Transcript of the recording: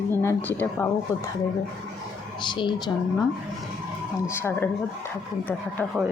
এনার্জিটা পাবো কোথা থেকে? সেই জন্য সারা রাত ঠাকুর দেখাটা হয়ে।